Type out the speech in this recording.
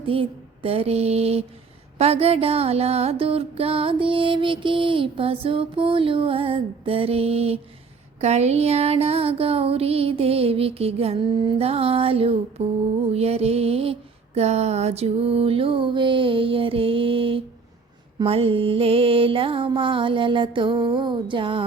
దిద్దరే. పగడాల దుర్గాదేవికి పసుపులు అద్దరే. కళ్యాణ గౌరీదేవికి గంధాలు పూయరే, గాజులు వేయరే. మల్లేల మాలలతో.